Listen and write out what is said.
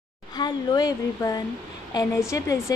Hello everyone, NHA present.